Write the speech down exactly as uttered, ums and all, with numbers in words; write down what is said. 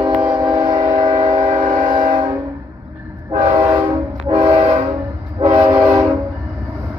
(no speech)